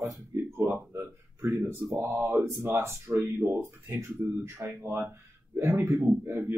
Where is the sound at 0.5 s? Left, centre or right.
Right.